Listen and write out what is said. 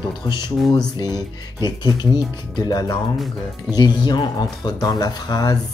D'autres choses, les techniques de la langue, les liens entre dans la phrase.